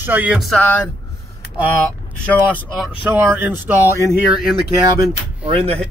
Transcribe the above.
Show you inside. Show our install in here in the cabin or in the